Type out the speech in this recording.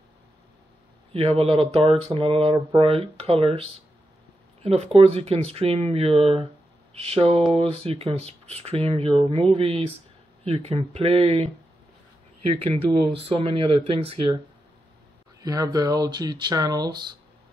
You have a lot of darks and a lot of bright colors. And of course, you can stream your shows, you can stream your movies, you can play, you can do so many other things here. You have the LG channels.